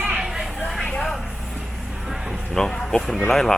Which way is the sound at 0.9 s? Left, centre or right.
Centre.